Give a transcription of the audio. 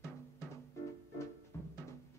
(no speech)